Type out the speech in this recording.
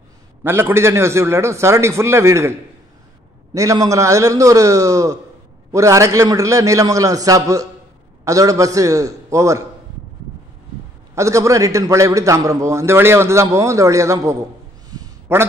நல்ல குடி தண்ணி வசதி உள்ள இடம். சரௌண்டிங் ஃபுல்லாக வீடுகள். நீலமங்கலம் அதிலிருந்து ஒரு அரை கிலோமீட்டரில் நீலமங்கலம் ஸ்டாப்பு, அதோட பஸ்ஸு ஓவர். அதுக்கப்புறம் ரிட்டன் பழையபடி தாம்பரம் போவோம். இந்த வழியாக வந்து தான் போவோம், இந்த வழியாக தான் போகும். பண.